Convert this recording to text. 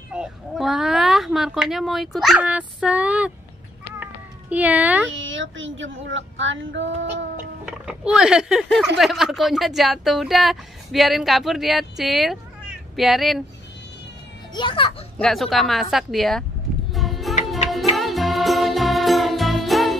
Wah, Marconya mau ikut masak. Iya. Cil, pinjam ulekan dong. Wah, sampai Marconya jatuh udah. Biarin kabur dia, Cil. Biarin. Iya, Kak. Nggak suka masak dia.